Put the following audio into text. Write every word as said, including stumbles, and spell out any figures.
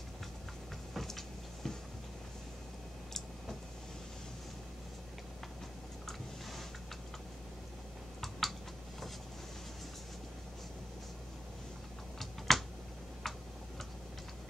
(no speech)